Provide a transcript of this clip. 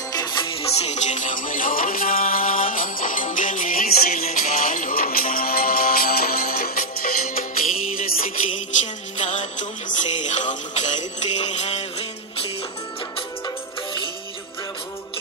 फिर से जन्म लो ना, गले से लगा लो ना। तेरस के चंदा तुमसे हम करते हैं विनती, वीर प्रभु।